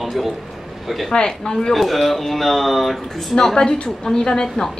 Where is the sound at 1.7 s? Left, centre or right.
Centre.